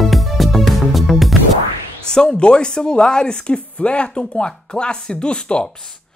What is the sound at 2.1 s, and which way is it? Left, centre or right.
Speech, left.